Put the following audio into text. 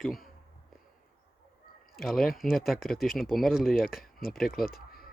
Але не так критично померзли, як, наприклад,